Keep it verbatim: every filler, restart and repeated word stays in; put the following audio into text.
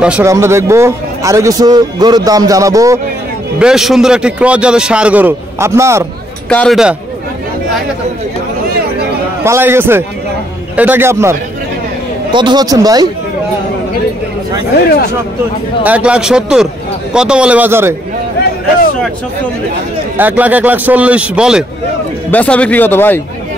দর্শক আমরা দেখবো আরো কিছু গরুর দাম জানাবো। বেশ সুন্দর একটি ক্রস জাতের ষাঁড় গরু। আপনার কার এটা? পালাই গেছে। এটা কি আপনার? কত চাচ্ছেন ভাই? এক লাখ সত্তর। কত বলে বাজারে? এক লাখ এক লাখ চল্লিশ বলে। বেচা বিক্রি কত ভাই?